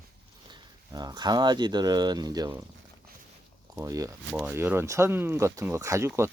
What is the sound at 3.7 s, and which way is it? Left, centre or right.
Speech, centre.